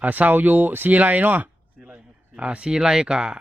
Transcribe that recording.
เช่าอยู่ 4 ไร่เนาะ 4 ไร่ครับ 4 ไร่ก็